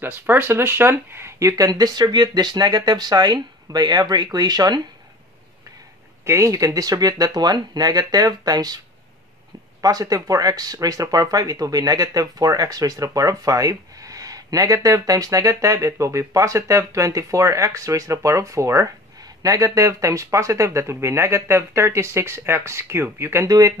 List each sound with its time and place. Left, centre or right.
0.0 s speech: right
1.6 s speech: right
6.2 s speech: right